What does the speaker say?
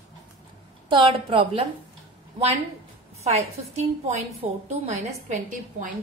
Third problem, 1 5 15.42 minus 20.